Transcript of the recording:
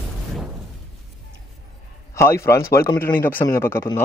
Hi friends, welcome to trending tops. என்ன பார்க்க போனால்,